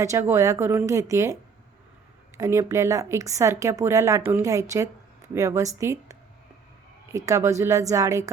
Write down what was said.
त्याच्या गोळ्या करून घेते आणि आपल्याला एकसारख्या पुऱ्या लाटून घ्यायचेत व्यवस्थित, एका बाजूला जाड एका.